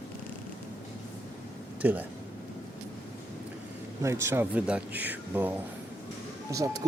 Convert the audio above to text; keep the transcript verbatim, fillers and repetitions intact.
Tyle. No i trzeba wydać, bo rzadko.